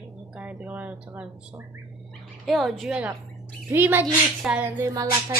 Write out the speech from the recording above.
Canale Caruso. E oggi, raga, prima di iniziare andremo alla